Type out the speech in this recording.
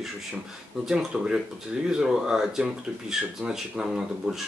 Пишущим. Не тем, кто врет по телевизору, а тем, кто пишет. Значит, нам надо больше.